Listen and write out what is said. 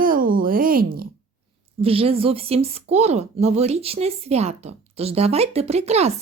Зелені. Вже зовсім скоро новорічне свято, тож давайте прикрасимо.